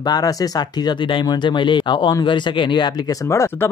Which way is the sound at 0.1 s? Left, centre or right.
Left.